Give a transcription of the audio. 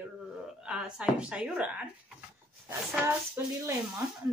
Sayur-sayuran. Kak Sas beli lemon.